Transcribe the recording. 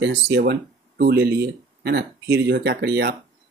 हैं 7 2 ले लिए, है ना। फिर जो है क्या करिए आप,